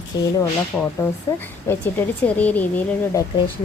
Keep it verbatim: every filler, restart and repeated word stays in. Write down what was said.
ുള്ള photos വെച്ചിട്ടൊരു ചെറിയ രീതിയിലൊരു ഡെക്കറേഷൻ.